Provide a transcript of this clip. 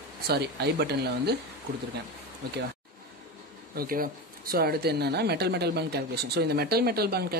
Sorry, ஐ பட்டனில் வந்து கொடுத்துருக்கேன். ஓகேவா? ஸோ அடுத்து என்னன்னா metal metal bond calculation. So இந்த metal metal bond.